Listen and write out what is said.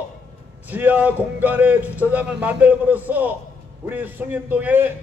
지하 공간에 주차장을 만들음으로써 우리 숭인동에